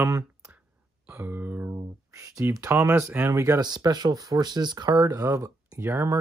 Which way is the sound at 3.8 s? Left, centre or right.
Right.